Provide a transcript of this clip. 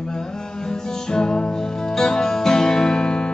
As a shark.